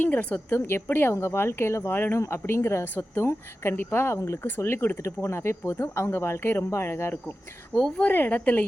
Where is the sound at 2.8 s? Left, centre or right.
Left.